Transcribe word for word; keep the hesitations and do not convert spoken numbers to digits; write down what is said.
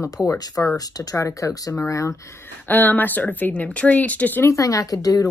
The porch first to try to coax him around. Um, I started feeding him treats, just anything I could do to